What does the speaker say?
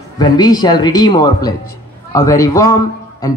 When we shall redeem our pledge. A very warm and